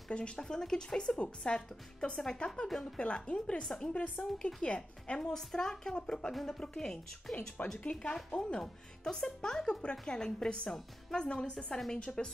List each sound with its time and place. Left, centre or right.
0.4 s speech: centre
7.6 s speech: left
7.9 s speech: left
12.2 s speech: centre